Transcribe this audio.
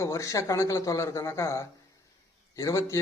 வருஷ கணக்கில் தொல்லை இருக்குனாக்கா 27.